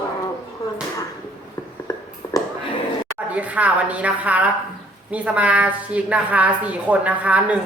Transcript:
ขอบคุณค่ะ สวัสดีค่ะวันนี้นะคะ มีสมาชิกนะคะ4คนนะคะ